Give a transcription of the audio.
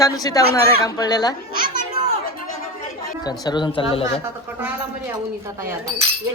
सीता होणार आहे काम पडलेला. सर्वजण चाललेलं आहे.